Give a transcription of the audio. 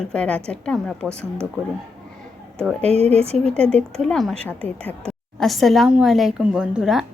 জলপাইয়ের আচারটা আমরা পছন্দ করি। তো এই রেসিপিটা দেখতে হলে আমার সাথেই থাকতে। আসসালামু আলাইকুম বন্ধুরা,